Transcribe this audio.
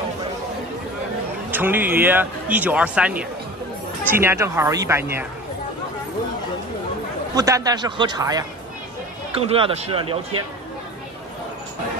成立于1923年，今年正好100年。不单单是喝茶呀，更重要的是聊天。